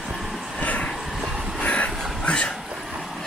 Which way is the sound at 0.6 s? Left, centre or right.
Left.